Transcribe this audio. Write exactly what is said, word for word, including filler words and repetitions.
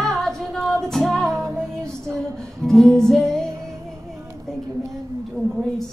Charging all the time, are you still busy? Thank you, man. You're doing great.